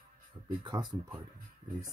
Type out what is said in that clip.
A big costume party. And he